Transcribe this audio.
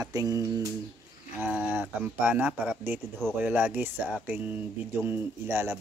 Ating kampana para updated ho kayo lagi sa aking videong ilalabas.